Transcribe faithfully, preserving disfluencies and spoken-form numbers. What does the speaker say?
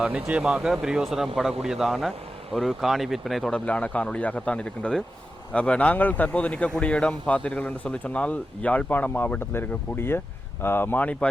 நிச்சயமாக பிரயோசனம் படக்கூடியதான ஒரு காணி விற்பனை தொடர்பிலான காணொலியாகத்தான் இருக்கின்றது. அப்போ நாங்கள் தற்போது நிற்கக்கூடிய இடம் பார்த்தீர்கள் என்று சொல்லி சொன்னால் யாழ்ப்பாணம் மாவட்டத்தில் இருக்கக்கூடிய மானிப்பாய்.